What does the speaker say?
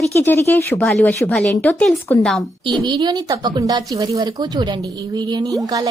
వారికి జరిగే శుభాలు అశుభాలేంటో తెలుసుకుందాం. ఈ వీడియోని తప్పకుండా చివరి వరకు చూడండి. ఈ వీడియోని ఇంకా